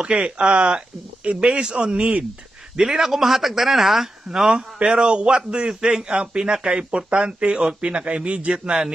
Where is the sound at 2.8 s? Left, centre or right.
Centre.